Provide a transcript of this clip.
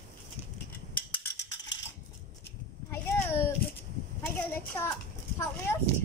Haida letak Hot Wheels.